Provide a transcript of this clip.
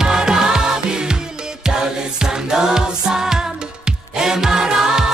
Sami.